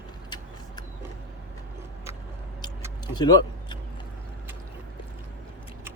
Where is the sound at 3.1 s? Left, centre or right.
Centre.